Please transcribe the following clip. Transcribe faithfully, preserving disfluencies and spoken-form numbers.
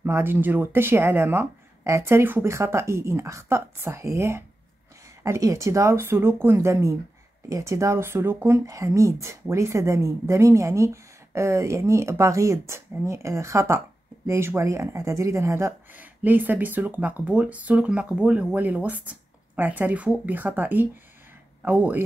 ما غادي نديرو حتى شي علامة. اعترف بخطئي إن أخطأت، صحيح. الاعتذار سلوك ذميم، الاعتذار سلوك حميد وليس ذميم. ذميم يعني آه يعني بغيض، يعني آه خطأ، لا يجب علي أن أعتذر. إذن هذا ليس بسلوك مقبول. السلوك المقبول هو للوسط، أعترف بخطئي أو.